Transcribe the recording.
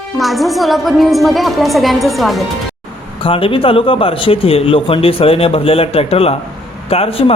माझं सोलापूर न्यूजमध्ये आपल्या सगळ्यांचं स्वागत. खांडवी तालुका बार्शी येथे लोखंडी सळेने भरलेल्या ट्रॅक्टरला कारची.